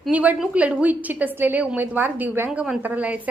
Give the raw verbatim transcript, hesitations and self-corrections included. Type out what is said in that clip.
निवडणूक लढवू इच्छित असलेले उमेदवार दिव्यांग मंत्रालयाचे.